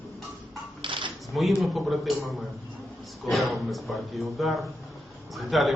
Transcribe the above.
З моїми побратимами, з колегами з партії «Удар», з Віталієм.